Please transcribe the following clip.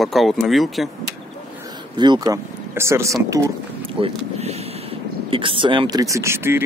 Локаут на вилке. Вилка SR Suntour, ой, XCM 34.